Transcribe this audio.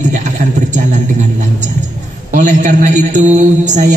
Tidak akan berjalan dengan lancar. Oleh karena itu, saya